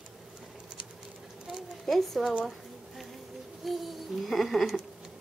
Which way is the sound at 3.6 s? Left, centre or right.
Centre.